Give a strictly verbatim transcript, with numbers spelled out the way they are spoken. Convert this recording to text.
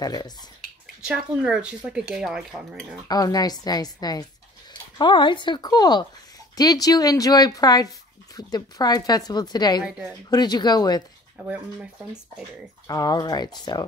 That is. Chaplin Road. She's like a gay icon right now. Oh, nice, nice, nice. All right, so cool. Did you enjoy Pride, the Pride Festival today? I did. Who did you go with? I went with my friend Spider. All right, so.